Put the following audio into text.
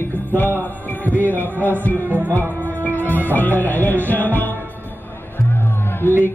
الدار كبيرة في راس الحومة، تعقل على الشامة اللي.